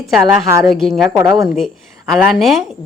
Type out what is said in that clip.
చాలా ఆరోగ్యంగా కూడా ఉంది. అలానే.